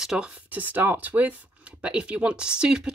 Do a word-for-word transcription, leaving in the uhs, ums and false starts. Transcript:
Off to start with, but if you want to super